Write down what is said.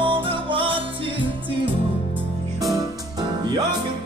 What to do. Your